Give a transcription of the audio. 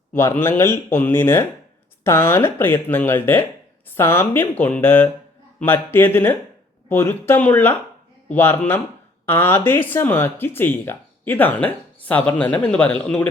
വർണ്ണങ്ങളിൽ ഒന്നിന് സ്ഥാനപ്രയത്നങ്ങളുടെ സാമ്യം കൊണ്ട് മറ്റേതിന് പൊരുത്തമുള്ള വർണ്ണം ആദേശമാക്കി ചെയ്യുക. ഇതാണ് സവർണനം എന്ന് പറയുന്നത്. ഒന്നുകൂടി.